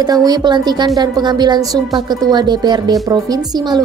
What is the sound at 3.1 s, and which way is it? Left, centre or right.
Speech, right.